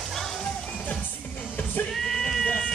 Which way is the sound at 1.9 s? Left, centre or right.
Centre.